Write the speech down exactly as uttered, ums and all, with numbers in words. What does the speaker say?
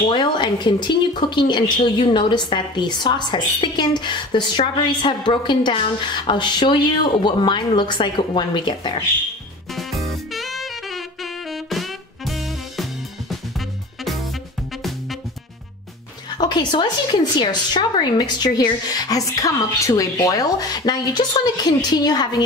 Boil and continue cooking until you notice that the sauce has thickened, the strawberries have broken down. I'll show you what mine looks like when we get there. Okay, so as you can see, our strawberry mixture here has come up to a boil. Now you just want to continue having